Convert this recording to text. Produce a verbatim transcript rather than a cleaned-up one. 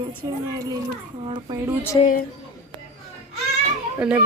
છે ને લીલું ખડ પડ્યું છે અને.